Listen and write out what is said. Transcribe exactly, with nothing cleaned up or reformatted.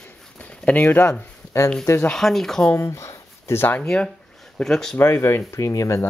And then you're done. And there's a honeycomb design here, which looks very, very premium and